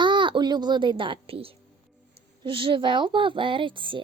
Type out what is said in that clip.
Улюблений напій. Живе в Америці.